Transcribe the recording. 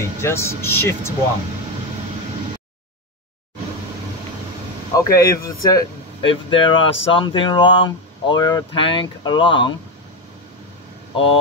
Just shift one. Okay, if there are something wrong, oil tank alarm or